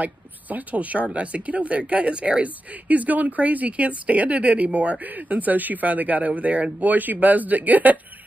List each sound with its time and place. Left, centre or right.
0.0 s speech: right